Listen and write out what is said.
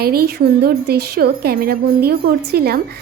এই সুন্দর দৃশ্য ক্যামেরাবন্দিও করছিলাম।